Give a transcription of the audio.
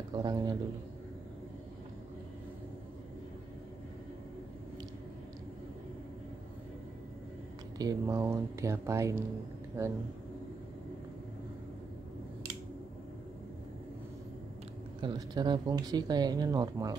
Orangnya dulu. Jadi mau diapain kan? Kalau secara fungsi kayaknya normal.